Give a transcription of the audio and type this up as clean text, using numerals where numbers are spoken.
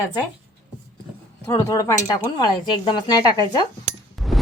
आहे. थोडं थोडं पाणी टाकून मळायचं, एकदमच नाही टाकायचं.